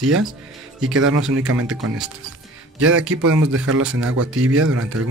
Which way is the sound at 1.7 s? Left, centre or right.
Centre.